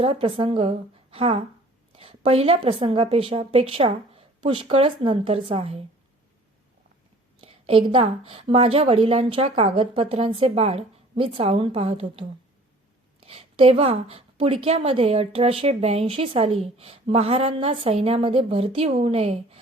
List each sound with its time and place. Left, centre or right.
0.0 s a woman's voice: right
7.4 s a woman's voice: right